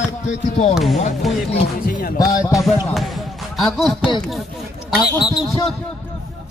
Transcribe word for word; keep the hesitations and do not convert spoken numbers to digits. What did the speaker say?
twenty-four, one point lead by Taberna. Agustin, Agustin shoot.